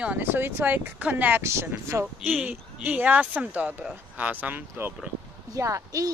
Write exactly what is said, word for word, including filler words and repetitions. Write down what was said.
So it's like connection. So i, i ja sam dobro. Ja sam dobro. Ja, i.